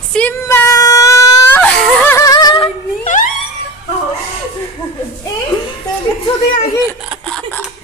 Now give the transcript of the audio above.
Simba.